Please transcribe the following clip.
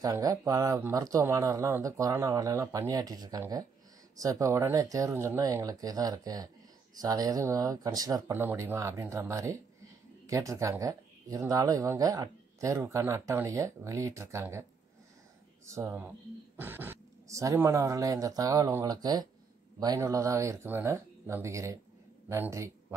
இருக்காங்க. பல மருத்துவ மாணவர்கள்லாம் வந்து கொரோனாவாலெல்லாம் பணியாற்றிட்டு இருக்காங்க. ஸோ இப்போ உடனே தேர்வுன்னு சொன்னால் எங்களுக்கு இதாக இருக்குது. ஸோ அதை எதுவும் கன்சிடர் பண்ண முடியுமா அப்படின்ற மாதிரி கேட்டிருக்காங்க. இருந்தாலும் இவங்க தேர்வுக்கான அட்டவணையை வெளியிட்டிருக்காங்க. ஸோ சரி மாணவர்களே, இந்த தகவல் உங்களுக்கு பயனுள்ளதாக இருக்கும் என நம்புகிறேன். நன்றி.